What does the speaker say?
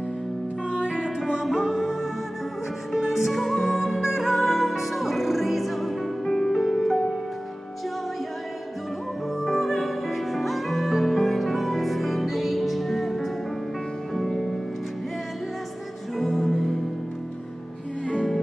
Poi la tua mano nasconderà un sorriso, gioia e dolore hanno il confine incerto nella stagione che.